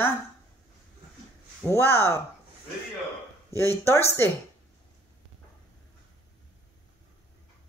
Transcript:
Wow. Video. You're thirsty.